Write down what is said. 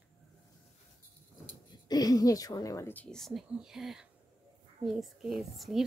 ये छोड़ने वाली चीज़ नहीं है। ये इसके स्लीव्स।